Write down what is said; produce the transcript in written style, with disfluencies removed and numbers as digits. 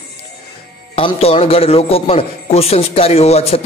આમ તો અણઘડ લોકો પણ કુસંસ્કારી હોવા છતાં.